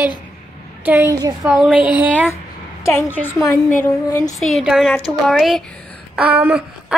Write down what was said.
Danger Foley here. Danger's my middle name, so you don't have to worry. I